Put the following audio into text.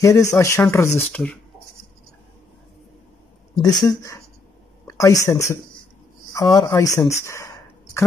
Here is a shunt resistor. This is iSense, R iSense.